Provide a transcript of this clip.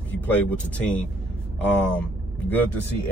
He played with the team. Good to see.